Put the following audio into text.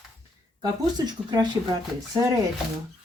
Капусточку краще брати середню.